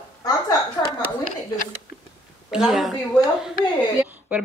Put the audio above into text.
I'm talking about when it do. But I'm going to be well prepared. Yeah. What